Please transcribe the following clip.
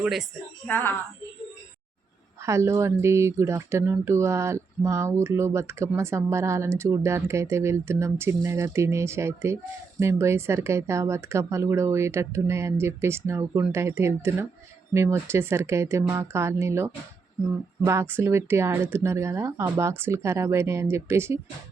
కూడా వేస్తారు. హలో అండి, good afternoon to all. మా ఊర్లో బతుకమ్మ సంబరాలను చూడడానికి అయితే వెళ్తున్నాం. చిన్నగా తినేసి అయితే మేము పోయేసరికి అయితే ఆ బతుకమ్మలు కూడా పోయేటట్టున్నాయి అని చెప్పేసి నవ్వుకుంటూ అయితే వెళ్తున్నాం. మేము వచ్చేసరికి అయితే మా కాలనీలో బాక్సులు పెట్టి ఆడుతున్నారు కదా, ఆ బాక్సులు ఖరాబ్ అయినాయి అని చెప్పేసి.